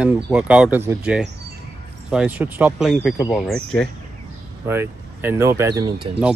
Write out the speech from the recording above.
And workout is with Jay. So I should stop playing pickleball, right, Jay? Right. And no badminton. No.